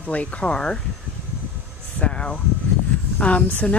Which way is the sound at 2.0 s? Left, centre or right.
Left.